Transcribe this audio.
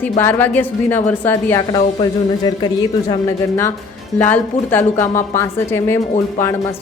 12 વાગ્યા સુધીના વરસાદી આંકડાઓ પર જો નજર કરીએ તો જામનગરના લાલપુર તાલુકામાં 65 એમએમ, ઓલપાડમાં.